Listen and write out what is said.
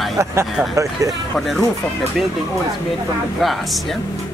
Yeah. For the roof of the building, all is made from the grass. Yeah.